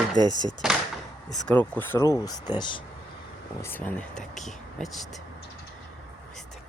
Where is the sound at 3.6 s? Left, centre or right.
Centre.